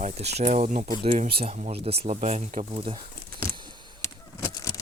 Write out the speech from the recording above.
Давайте ще одну подивимося, може, де слабенька буде.